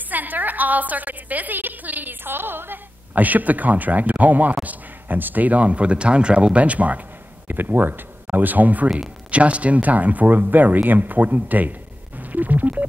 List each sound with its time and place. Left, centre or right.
0.1 s a woman's voice: right
7.4 s a woman's voice: right
12.2 s telephone dialing: right